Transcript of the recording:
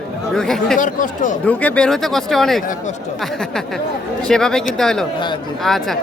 ঢুকে কষ্ট, ঢুকে বের হতে কষ্ট অনেক। কষ্ট। সেভাবে কিনতে হলো। হ্যাঁ, জি। আচ্ছা।